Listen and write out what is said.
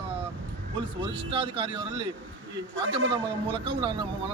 Police ವರಿಷ್ಠಾಧಿಕಾರಿಯವರಲ್ಲಿ ಈ ಮಾಧ್ಯಮದ ಮೂಲಕವೂ ನಾನು.